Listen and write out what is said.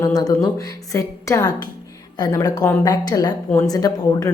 അതൊന്ന് സെറ്റാക്കി, നമ്മുടെ കോമ്പാക്റ്റ് അല്ല, പോൺസിൻ്റെ പൗഡർ.